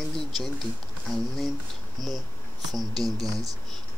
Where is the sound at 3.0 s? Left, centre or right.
Right.